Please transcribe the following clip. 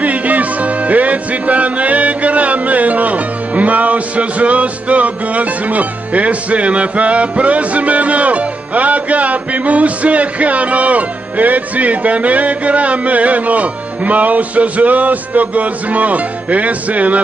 Φύγεις, έτσι ήταν γραμμένο. Μα όσο ζω στον κόσμο, εσένα θα προσμένω. Αγάπη μου, σε χάνω, έτσι ήταν γραμμένο. Μα όσο ζω στον κόσμο, εσένα.